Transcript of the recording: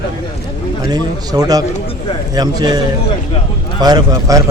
आनी शेवटाक हे आमचे फायर.